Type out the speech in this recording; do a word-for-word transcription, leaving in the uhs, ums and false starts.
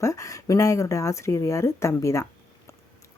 இப்போ விநாயகருடைய ஆசிரியர் யார்? தம்பி தான்.